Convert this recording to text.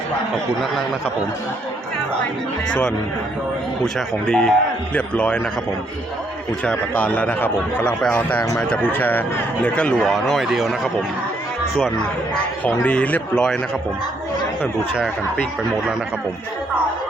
ขอบคุณนักๆนะครับผม ส่วน บูชาของดีเรียบร้อยนะครับผม บูชาปะตานแล้วนะครับผมกำลังไปเอาแตงมาจากบูชาเหลือก็หลัวน้อยเดียวนะครับผม ส่วนของดีเรียบร้อยนะครับผมเพื่อนบูชากันปิ้งไปหมดแล้วนะครับผม